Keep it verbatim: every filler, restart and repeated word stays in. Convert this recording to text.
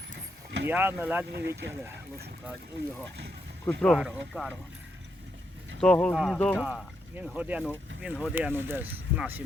Я ми ледве витягли лошука, ну, його. Котрого? Карго, карго. Того гнідого? Так, так. Він годину, він годину десь у нас.